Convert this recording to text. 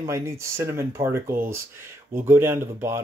Minute cinnamon particles will go down to the bottom.